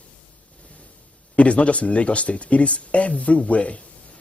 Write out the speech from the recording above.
It is not just in Lagos State, it is everywhere.